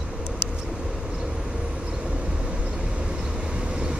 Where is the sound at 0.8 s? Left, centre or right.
Right.